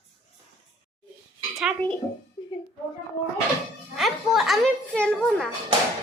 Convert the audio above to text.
ছাড়ি, আমি ফেলবো না।